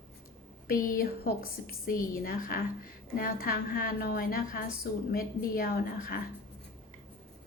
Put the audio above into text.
ปี 64 นะคะ แนวทางฮานอยนะคะ สูตรเม็ดเดียวนะคะ